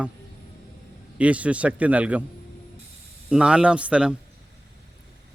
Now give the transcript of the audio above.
യേശു ശക്തി നൽകും. നാലാം സ്ഥലം.